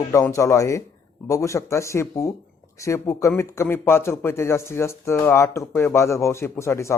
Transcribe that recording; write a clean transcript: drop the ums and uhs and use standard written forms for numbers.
खूप डाऊन चालू आहे. बघू शकता शेपू. शेपू कमीत कमी 5 रुपये ते जास्तीत जास्त 8 रुपये बाजारभाव शेपूसाठी चालू.